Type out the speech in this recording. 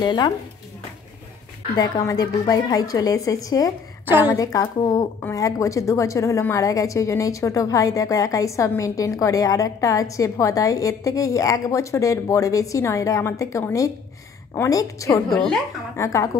এলাম। দেখো আমাদের বুবাই ভাই চলে এসেছে। আর আমাদের কাকু 1 বছর 2 বছর হলো মারা গেছে, ওই জন্য এই ছোটো ভাই দেখো একাই সব মেনটেন করে। আর একটা আছে ভদাই, এর থেকে 1 বছরের বড়, বেশি নয়, এরা আমার থেকে অনেক অনেক ছোট। কাকু।